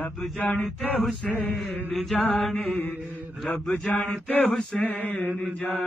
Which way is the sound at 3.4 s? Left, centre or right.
Centre.